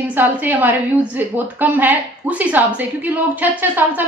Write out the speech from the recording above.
साल से हमारे व्यूज बहुत कम है उस हिसाब से, क्योंकि लोग 6-6 साल साल।